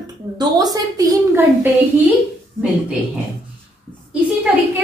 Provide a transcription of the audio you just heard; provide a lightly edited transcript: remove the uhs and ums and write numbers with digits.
2 से 3 घंटे ही मिलते हैं। इसी तरीके।